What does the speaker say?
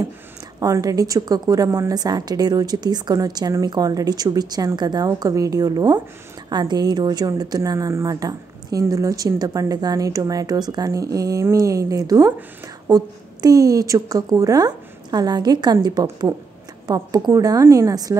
Already చుక్కకూర మొన్న Saturday రోజు తీసుకొని వచ్చాను, మీకు ఆల్రెడీ చూపించాను కదా ఒక వీడియోలో. అదే ఈరోజు వండుతున్నాను అనమాట. ఇందులో చింతపండు కానీ టొమాటోస్ కానీ ఏమీ వేయలేదు, ఉత్తి చుక్కకూర అలాగే కందిపప్పు. పప్పు కూడా నేను అసలు